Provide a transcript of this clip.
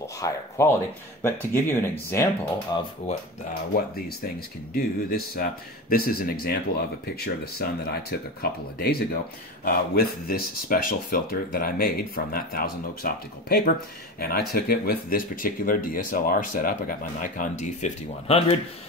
Higher quality. But to give you an example of what these things can do, this is an example of a picture of the sun that I took a couple of days ago with this special filter that I made from that Thousand Oaks optical paper, and I took it with this particular DSLR setup. I got my Nikon D5100.